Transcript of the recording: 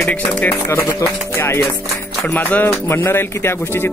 Detection test करत होतो ते IS. पण माझं म्हणणं राहील की त्या गोष्टीची.